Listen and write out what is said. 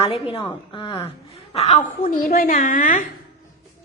เลยพี่น้อง เอาคู่นี้ด้วยนะ